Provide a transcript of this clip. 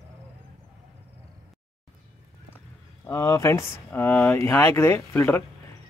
Friends, यहाँ एक है फिल्टर।